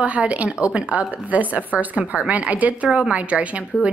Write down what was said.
Go ahead and open up this first compartment. I did throw my dry shampoo in